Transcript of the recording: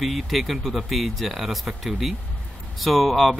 Be taken to the page respectively. So.